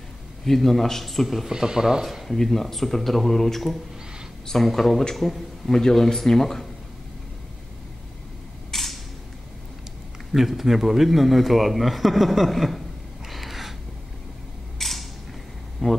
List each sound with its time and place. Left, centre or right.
0.5 s a man's voice: centre
1.5 s speech: centre
2.2 s a man's voice: centre
5.7 s speech: centre
8.7 s creak: centre
10.3 s a man's voice: centre
13.3 s a sound: centre
14.8 s a sound: centre
15.8 s speech: centre